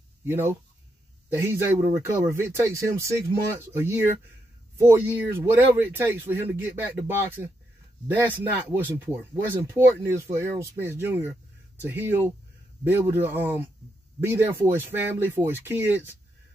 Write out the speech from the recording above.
You know, that he's able to recover. If it takes him 6 months, a year, 4 years, whatever it takes for him to get back to boxing, that's not what's important. What's important is for Errol Spence Jr. to heal, be able to be there for his family, for his kids.